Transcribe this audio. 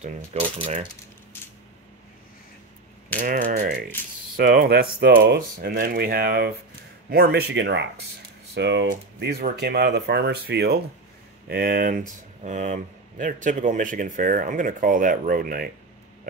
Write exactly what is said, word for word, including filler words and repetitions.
And go from there. Alright, so that's those. And then we have more Michigan rocks. So these were came out of the farmer's field, and um, they're typical Michigan fare. I'm gonna call that Rhodonite.